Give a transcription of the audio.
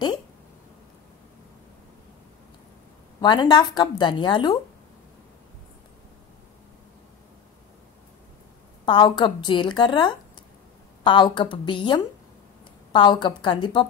1.5 cup ధనియాలు, పావు cup జీలకర్ర, పావు కప్ బియ్యం, పావు కప్ కందిపప్పు.